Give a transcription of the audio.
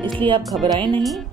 इसलिए आप घबराएं नहीं।